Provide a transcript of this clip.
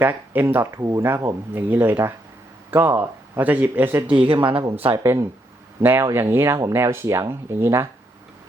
Black M.2 นะครับผมอย่างนี้เลยนะ ก็เราจะหยิบ SSD ขึ้นมานะผมใส่เป็นแนวอย่างนี้นะผมแนวเฉียงอย่างนี้นะ